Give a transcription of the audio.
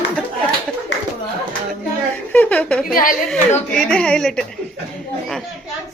ఇది హైలైట్.